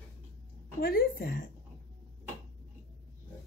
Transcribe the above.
What is that?